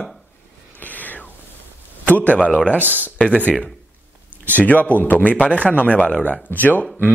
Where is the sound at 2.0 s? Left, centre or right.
Left.